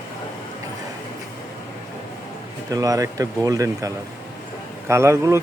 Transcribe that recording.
এটা হলো আরেকটা গোল্ডেন কালার। কালারগুলো।